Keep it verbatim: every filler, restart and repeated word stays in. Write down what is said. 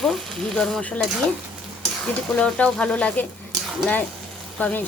ঘি গরম মশলা দিয়ে। যদি পোলাওটাও ভালো লাগে, লাইক, কমেন্ট।